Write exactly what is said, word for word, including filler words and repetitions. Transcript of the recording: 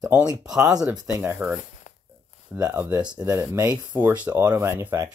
The only positive thing I heard that of this is that it may force the auto manufacturers